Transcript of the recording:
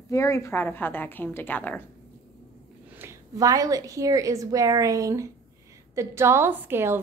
Very proud of how that came together. Violet here is wearing the doll scale